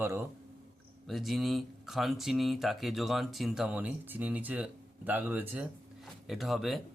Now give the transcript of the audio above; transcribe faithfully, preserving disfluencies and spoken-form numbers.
করো, যিনি খান চিনি তাকে যোগান চিন্তামণি, চিনি নিচে দাগ রয়েছে, এটা হবে।